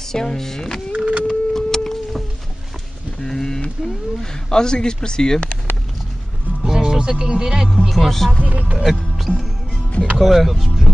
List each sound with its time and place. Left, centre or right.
0.1 s a sound: centre
0.9 s printer: right
1.2 s printer: centre
3.2 s a sound: centre
3.8 s cat: centre
6.6 s music: centre
7.9 s speech: centre
8.5 s music: right
8.8 s music: centre
10.1 s speech: centre